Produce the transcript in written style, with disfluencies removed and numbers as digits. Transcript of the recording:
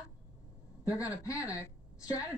They're going to panic. Strategy.